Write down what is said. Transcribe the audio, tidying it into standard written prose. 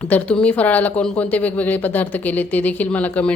तर तुम्ही फराळाला कोणकोणते वेगवेगळे पदार्थ केले ते देखील मला कमेंट.